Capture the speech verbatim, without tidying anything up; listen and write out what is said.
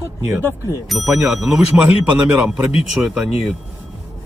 Нет. Туда вклеим. Ну понятно, но вы ж могли по номерам пробить, что это не.